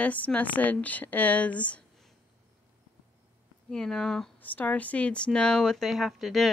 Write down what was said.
This message is, you know, starseeds know what they have to do.